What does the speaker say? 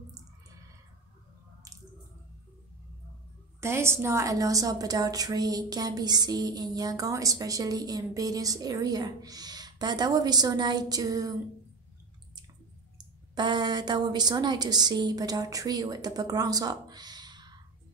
There is not a lot of Padauk tree can be seen in Yangon, especially in buildings area. But that would be so nice to see Padauk tree with the backgrounds of.